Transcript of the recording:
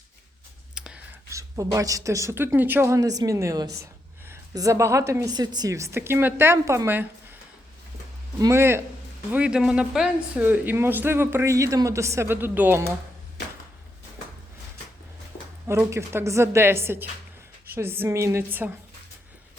Щоб побачити, що тут нічого не змінилося. За багато місяців. З такими темпами ми вийдемо на пенсію і, можливо, приїдемо до себе додому. Років так за 10 щось зміниться.